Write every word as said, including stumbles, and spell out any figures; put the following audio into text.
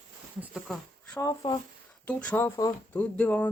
Ось така шафа, тут шафа, тут диван.